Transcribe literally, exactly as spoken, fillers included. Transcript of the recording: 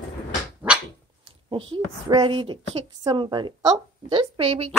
And he's ready to kick somebody. Oh, this baby.